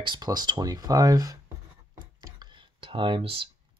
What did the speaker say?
X plus 25 times